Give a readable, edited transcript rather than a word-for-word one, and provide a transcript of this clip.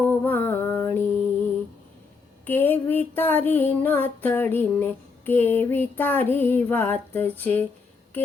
વાણી. કેવી તારી નથડીને કેવી તારી વાત છે.